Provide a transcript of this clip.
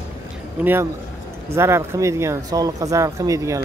Buni ham zarar qilmaydigan, sog'liqqa zarar qilmaydigan.